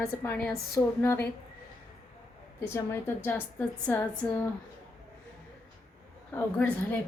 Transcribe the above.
पाणी आज सोडणार आहेत, त्याच्यामुळे तर जास्तच आज अवघड झालं आहे.